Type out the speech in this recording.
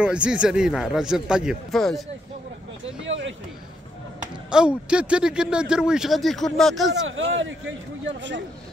عزيز علينا، راجل طيب. فاز 120. أو تتني قلنا درويش غادي يكون ناقص. غالي كاين شوية الغلا.